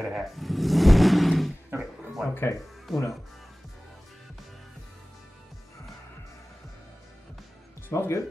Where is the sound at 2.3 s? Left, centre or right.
Left.